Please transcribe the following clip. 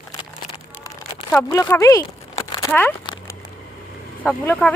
সবগুলো খাবি? হ্যাঁ, সবগুলো খাবি?